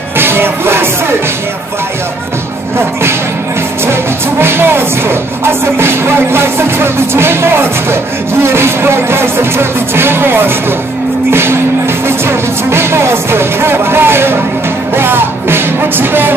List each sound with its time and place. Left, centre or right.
0.2 s music: right
4.4 s music: right